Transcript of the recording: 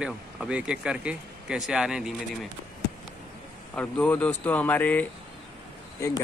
अब एक एक करके कैसे आ रहे हैं धीमे धीमे। और दो दोस्तों हमारे एक।